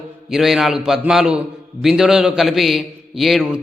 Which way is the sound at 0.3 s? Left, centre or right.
Centre.